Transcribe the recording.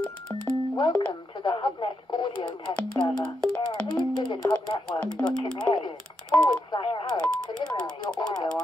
Welcome to the HubNet audio test server. Please visit hubnetwork.uk/parrot to listen to your audio.